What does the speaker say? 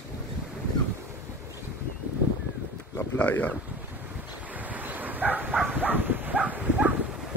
La playa.